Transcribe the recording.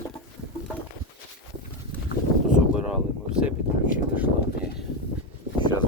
Собирали ми все, підключили шланги. Зараз.